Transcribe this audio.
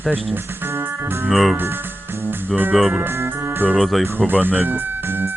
Teście. Znowu. No dobra, to rodzaj chowanego.